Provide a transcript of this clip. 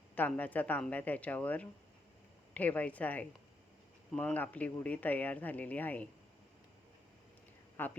तांब्याचा तांब्या त्याच्यावर ठेवायचा आहे. मग आपली गुढी तयार झालेली आहे. आपली.